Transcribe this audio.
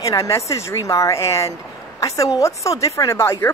And I messaged Remar and I said, well, what's so different about your